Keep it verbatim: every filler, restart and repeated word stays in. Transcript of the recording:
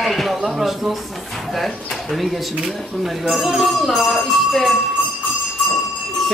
Olun, Allah razı olsun sizden. Evin geçimini bununla idare ediyorsunuz. Bununla işte.